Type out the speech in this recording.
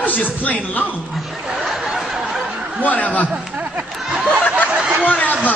Was just playing along. Whatever. Whatever.